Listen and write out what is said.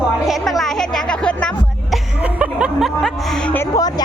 เห็นบักหลาเฮ็ดหยังก็ขึ้นน้ำเหมือน เห็นโพสต์